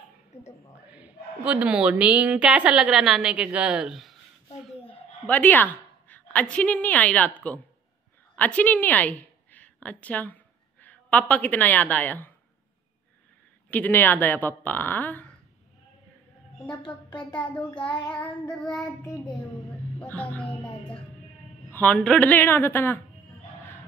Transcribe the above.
Good morning. कैसा लग रहा है नाने के घर? बढ़िया। बढ़िया। अच्छी नींद नहीं आई रात को? अच्छी नींद नहीं आई? अच्छा, पापा कितना याद आया? कितने याद आया पापा? 100 लेना आता था ना।